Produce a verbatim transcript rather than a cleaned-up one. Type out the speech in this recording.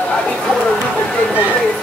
I be Puerto Rican, they parade.